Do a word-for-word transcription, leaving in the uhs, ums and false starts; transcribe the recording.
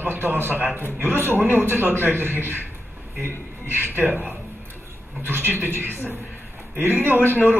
Холбоотойгоос гадна ерөөсөө хүний үзэл бодлоо илэрхийлэх эрхтэй зөрчилдөж эхэлсэн. Иргэний хууль нь өөрөө.